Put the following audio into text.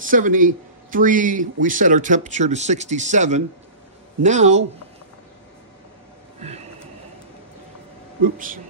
73, we set our temperature to 67. Now, oops.